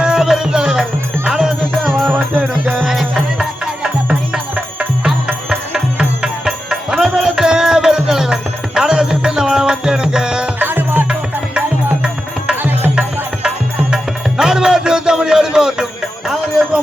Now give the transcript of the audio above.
பெருந்தலைவர் நாடகத்தை வந்தேனுங்க. தமிழ் பெருந்தலைவர் நாடகத்தை வந்தேனுங்க. நாடு போற்றும் தமிழ் ஏடு போற்றும் நாகரிக.